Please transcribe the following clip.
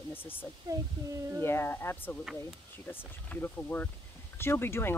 And this is like, Thank you. Yeah, absolutely. She does such beautiful work. She'll be doing